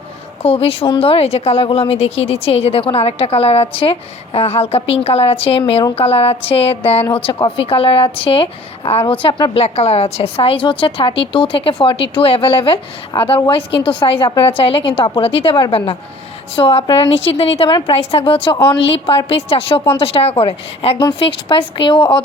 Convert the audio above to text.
খুবই সুন্দর। এই যে কালারগুলো আমি দেখিয়ে দিচ্ছি। এই যে দেখুন, আরেকটা কালার আছে, হালকা পিঙ্ক কালার আছে, মেরুন কালার আছে, দেন হচ্ছে কফি কালার আছে, আর হচ্ছে আপনার ব্ল্যাক কালার আছে। সাইজ হচ্ছে 32 থেকে 42 অ্যাভেলেবেল। আদারওয়াইজ কিন্তু সাইজ আপনারা চাইলে কিন্তু আপুরা দিতে পারবেন না। সো আপনারা নিশ্চিন্তে নিতে পারেন। প্রাইস থাকবে হচ্ছে only per piece 450 টাকা করে, একদম ফিক্সড প্রাইস। কেউ।